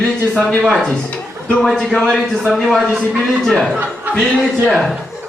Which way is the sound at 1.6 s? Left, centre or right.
Centre.